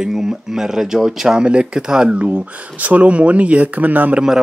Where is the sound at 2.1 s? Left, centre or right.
Right.